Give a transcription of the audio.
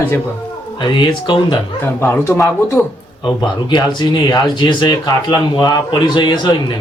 છે પણ. અરે એ જ કહું ને તને. તાર ભાડું તો માગું તું. હવે ભાડું કે હાલ છે નહીં, હાલ જે છે એ ખાટલા આ પડ્યું છે એ છે એમને.